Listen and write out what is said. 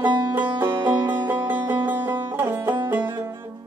(no speech)